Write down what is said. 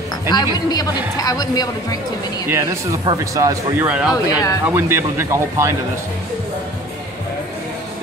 And I wouldn't be able to. I wouldn't be able to drink too many of these. Yeah, this is a perfect size for you. You're right. I don't think I wouldn't be able to drink a whole pint of this.